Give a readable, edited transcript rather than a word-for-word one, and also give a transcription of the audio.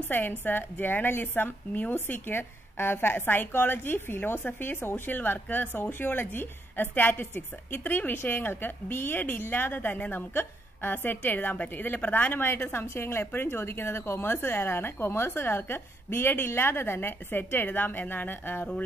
Science, journalism, music, psychology, philosophy, social work, sociology, statistics, ഇത്രയും വിഷയങ്ങൾക്ക് BEd ഇല്ലാതെ തന്നെ നമുക്ക് സെറ്റ് എഴുതാൻ പറ്റും. ഇതിൽ പ്രധാനമായിട്ടും സംശയങ്ങൾ എപ്പോഴും ചോദിക്കുന്നത് കൊമേഴ്സുകാരാണ്. കൊമേഴ്സുകാർക്ക് BEd ഇല്ലാതെ തന്നെ സെറ്റ് എഴുതാം എന്നാണ് റൂൾ.